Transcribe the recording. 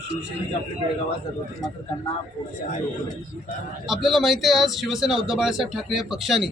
शिवसैनिक आपले बेळगावात जात होते, मात्र त्यांना पोलिसांनी रोखलं. आपल्याला माहिती आहे, आज शिवसेना उद्धव बाळासाहेब ठाकरे या पक्षाने.